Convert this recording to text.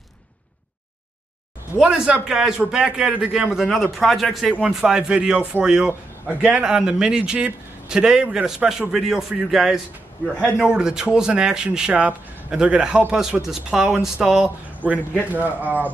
What is up, guys? We're back at it again with another Projex 815 video for you, again on the Mini Jeep. Today we got a special video for you guys. We are heading over to the Tools in Action shop, and they're gonna help us with this plow install. We're gonna be getting the